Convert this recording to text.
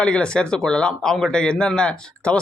சேர்த்து கொள்ளலாம், அவங்ககிட்ட என்னென்ன.